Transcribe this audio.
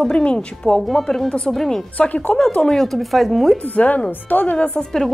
Sobre mim, tipo, alguma pergunta sobre mim. Só que como eu tô no YouTube faz muitos anos, todas essas perguntas